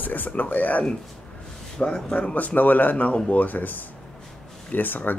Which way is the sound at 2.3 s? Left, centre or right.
Left.